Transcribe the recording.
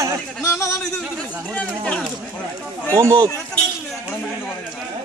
പോകുമ്പോ.